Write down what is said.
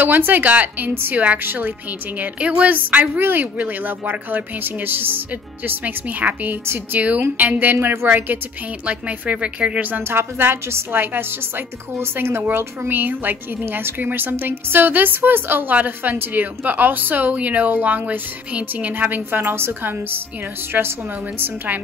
Once I got into actually painting it, I really, really love watercolor painting. It just makes me happy to do. And then whenever I get to paint like my favorite characters on top of that, that's just like the coolest thing in the world for me, like eating ice cream or something. So this was a lot of fun to do, but also, you know, along with painting and having fun also comes, you know, stressful moments sometimes.